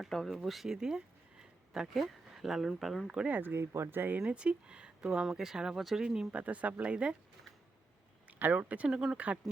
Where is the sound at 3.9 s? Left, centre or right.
Right.